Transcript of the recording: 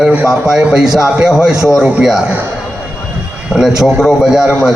બાપાએ પૈસા આપ્યા હોય 100 રૂપિયા અને છોકરો બજારમાં.